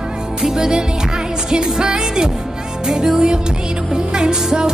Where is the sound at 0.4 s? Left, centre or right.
Right.